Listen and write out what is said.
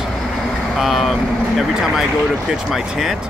Every time I go to pitch my tent,